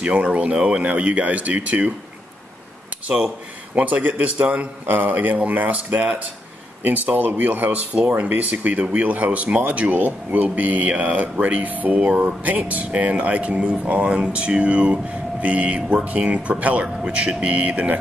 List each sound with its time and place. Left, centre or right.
0.0 s speech: right
3.7 s speech: right